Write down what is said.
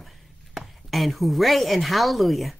And hooray and hallelujah.